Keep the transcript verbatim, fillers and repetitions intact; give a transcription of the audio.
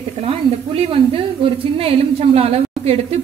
சேர்த்துக்கலாம். இந்த புளி வந்து ஒரு சின்ன எலுமிச்சம்பழம் அளவுக்கு எடுத்து